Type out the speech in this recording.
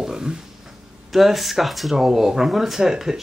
Them. They're scattered all over. I'm going to take pictures.